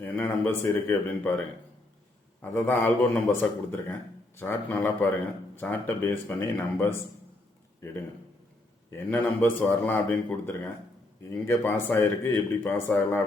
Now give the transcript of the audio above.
என்ன நம்பர்ஸ் இருக்குது அப்படின்னு பாருங்கள். அதை தான் ஆல்போர்ட் நம்பர்ஸாக கொடுத்துருக்கேன். சார்ட் நல்லா பாருங்கள். சார்ட்டை பேஸ் பண்ணி நம்பர்ஸ் எடுங்க. என்ன நம்பர்ஸ் வரலாம் அப்படின்னு கொடுத்துருக்கேன். எங்கே பாஸ் ஆகிருக்கு, எப்படி பாஸ் ஆகலாம்.